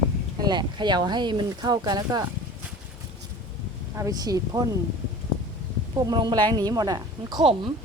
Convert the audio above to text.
นั่นแหละเขย่าให้มันเข้ากันแล้วก็ เอาไปฉีดพ่น พวกแมลงหนีหมดอ่ะ มันขม